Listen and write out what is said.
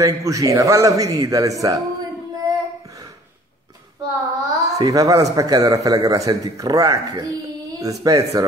In cucina, falla finita, Alessandra. Si fa la spaccata Raffaella Carrà, senti crack, si spezzano.